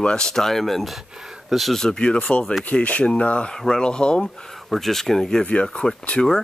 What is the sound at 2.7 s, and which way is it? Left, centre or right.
Speech, left.